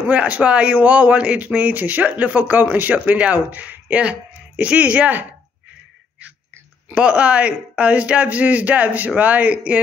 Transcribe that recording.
That's why you all wanted me to shut the fuck up and shut me down. Yeah, it is, yeah. But like, as Debz is Debz, right? You